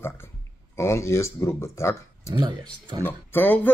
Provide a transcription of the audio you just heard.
Tak. On jest gruby, tak? No jest, tak. No. To